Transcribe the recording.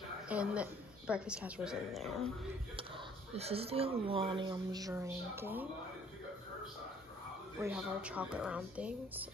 And the breakfast casserole's in there. This is the Alani I'm drinking. We have our chocolate round things.